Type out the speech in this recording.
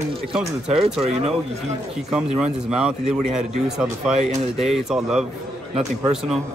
It comes with the territory, you know. He comes, he runs his mouth, he did what he had to do, sell the fight. End of the day, it's all love, nothing personal.